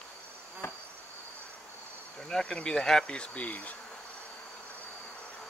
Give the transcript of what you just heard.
They're not going to be the happiest bees.